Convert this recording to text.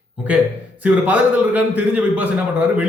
Okay, இவர் பதட்டத்தில் இருக்காருன்னு தெரிஞ்ச பிக் பாஸ் என்ன பண்றாரு?